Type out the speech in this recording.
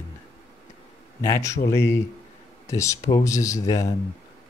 Naturally disposes them.